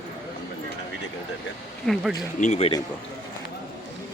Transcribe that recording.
Video கரெக்டாக இருக்கேன். நீங்கள் போயிடுங்க இப்போ.